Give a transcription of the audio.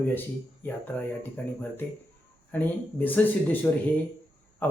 अशी यात्रा या ठिकाणी भरते आणि बेससिद्धेश्वर हे.